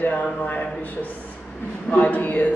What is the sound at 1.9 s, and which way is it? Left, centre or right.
Speech, left.